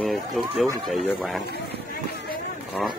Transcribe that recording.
Chú anh chị và các bạn. Đó.